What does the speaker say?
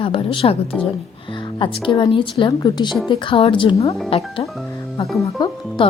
আবারও স্বাগত জানাই। আজকে বানিয়েছিলাম রুটির সাথে খাওয়ার জন্য একটা মাখো মাখো।